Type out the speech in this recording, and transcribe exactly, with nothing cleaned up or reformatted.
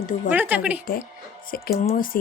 ಅದು ವರ್ಕ್ ಆಗುತ್ತೆ. ಕೆಮ್ಮು.